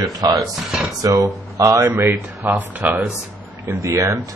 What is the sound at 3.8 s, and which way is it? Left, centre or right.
Speech, right.